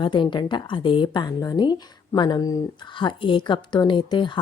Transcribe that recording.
తర్వాత ఏంటంటే అదే ప్యాన్లోని మనం ఏ కప్తోనైతే